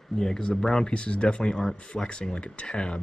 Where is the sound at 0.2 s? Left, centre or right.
Centre.